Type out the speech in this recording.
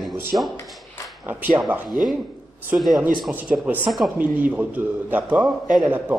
Négociant, Pierre Barrier. Ce dernier se constitue à peu près 50 000 livres d'apport. Elle apporte